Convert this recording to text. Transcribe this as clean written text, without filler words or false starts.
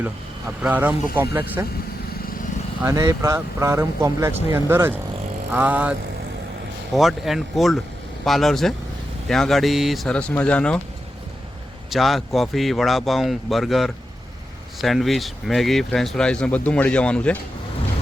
આ પ્રારંભ કોમ્પ્લેક્સ છે અને એ પ્રારંભ કોમ્પ્લેક્સની અંદર જ આ hot and cold parlour છે. ત્યાં ગાડી સરસ મજાનો ચા, coffee, vada pav, burger, sandwich, Maggi, French fries ને બધું મળી જવાનું છે.